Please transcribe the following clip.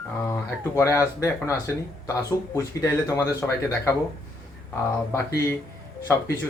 একটু পরে আসবে, এখনও আসেনি। তো আসুক, পুচকিটা এলে তোমাদের সবাইকে দেখাবো। বাকি সব কিছু।